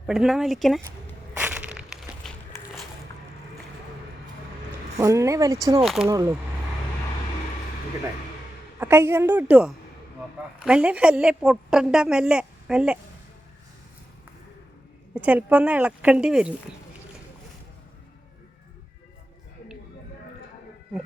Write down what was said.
ഇവിടുന്നാ വലിക്കണേ? ഒന്നേ വലിച്ചു നോക്കണുള്ളൂ. ആ കൈ കൊണ്ട് കിട്ടുമോ? മെല്ലെ മെല്ലെ, പൊട്ടണ്ട, മെല്ലെ മെല്ലെ. ചിലപ്പോൾ ഒന്ന് ഇളക്കേണ്ടി വരും.